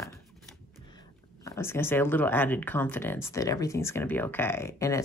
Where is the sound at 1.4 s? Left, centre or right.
Centre.